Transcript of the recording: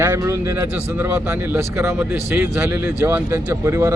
न्याय मिळवून देण्याच्या संदर्भात आणि लष्करामध्ये शहीद झालेले जवान त्यांच्या परिवारात.